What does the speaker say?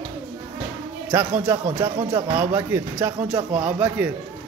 Chaqqon, chaqqon, chaqqon, chaqqon, Abubakir, chaqqon, chaqqon, Abubakir.